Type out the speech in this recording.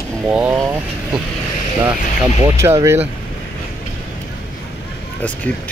Nach Kambodscha will. Es gibt